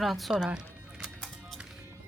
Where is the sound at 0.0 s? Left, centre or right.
Centre.